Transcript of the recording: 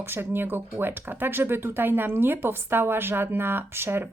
Poprzedniego kółeczka, tak żeby tutaj nam nie powstała żadna przerwa.